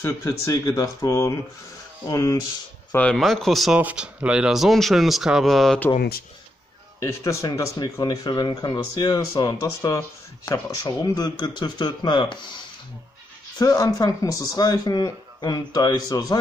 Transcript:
Für PC gedacht worden. Und weil Microsoft leider so ein schönes Kabel hat und ich deswegen das Mikro nicht verwenden kann, was hier ist, sondern das da. Ich habe schon rumgetüftelt. Naja, für Anfang muss es reichen und da ich so